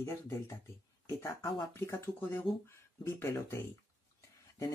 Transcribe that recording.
Bider delta T. Eta hau aplikatuko dugu bi pelotei.